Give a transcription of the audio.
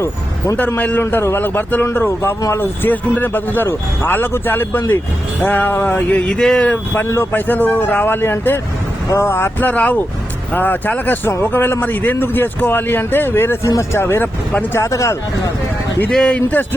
ఉంటారు, మహిళలు ఉంటారు, వాళ్ళకి భర్తలు ఉండరు, పాపం వాళ్ళు చేసుకుంటేనే బతుకుతారు. వాళ్ళకు చాలా ఇబ్బంది. ఇదే పనిలో పైసలు రావాలి అంటే అట్లా రావు, చాలా కష్టం. ఒకవేళ మరి ఇదెందుకు చేసుకోవాలి అంటే వేరే సినిమా వేరే పని చేత కాదు, ఇదే ఇంట్రెస్ట్.